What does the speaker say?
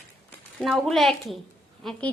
না, ওগুলো একই একই।